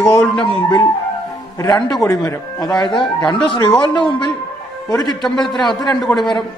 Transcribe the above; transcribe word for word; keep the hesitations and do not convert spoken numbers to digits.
ശ്രീകോവിലിന്റെ മുമ്പിൽ രണ്ട് കൊടിമരം, അതായത് രണ്ട് ശ്രീകോവിലിന്റെ മുമ്പിൽ ഒരു ചുറ്റമ്പലത്തിനകത്ത് രണ്ട് കൊടിമരം.